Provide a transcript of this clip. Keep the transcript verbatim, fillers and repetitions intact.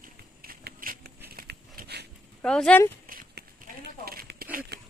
Frozen?